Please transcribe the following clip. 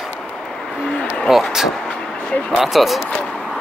Ott. Látod?